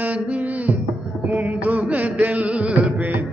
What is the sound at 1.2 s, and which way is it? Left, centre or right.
Music, right.